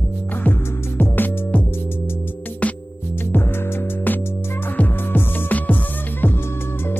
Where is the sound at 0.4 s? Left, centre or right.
Left.